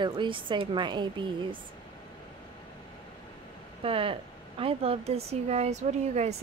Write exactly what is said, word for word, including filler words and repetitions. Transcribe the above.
At least save my A Bs. But I love this, you guys. What do you guys